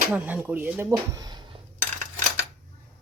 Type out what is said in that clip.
স্নান ধান করিয়ে দেবো।